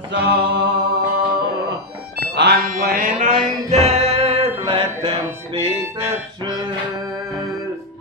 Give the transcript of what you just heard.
Soul. And when I'm dead, let them speak the truth.